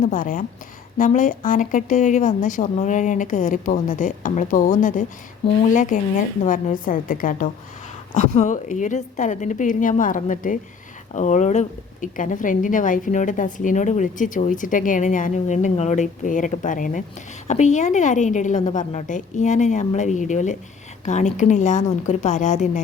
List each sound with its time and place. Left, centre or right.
0.0 s a woman's voice: left